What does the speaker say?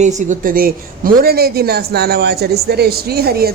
ಸಿಗುತ್ತದೆ. ಮೂರನೇ ದಿನ ಸ್ನಾನವಾಚರಿಸಿದರೆ ಶ್ರೀಹರಿಯ.